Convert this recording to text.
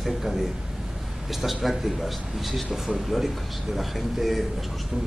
Acerca de estas prácticas, insisto, folclóricas de la gente, las costumbres.